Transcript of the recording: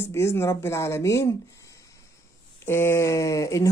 بإذن رب العالمين. ان.